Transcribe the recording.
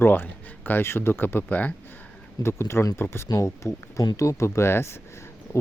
Дороги. Кажуть, що до КПП, до контрольно-пропускного пункту ПБС.